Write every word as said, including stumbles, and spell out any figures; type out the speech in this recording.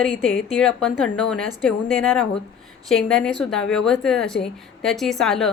तर इथे तीळ आपण थंड होण्यास ठेवून देणार आहोत. शेंगदाणेसुद्धा व्यवस्थित असे त्याची सालं.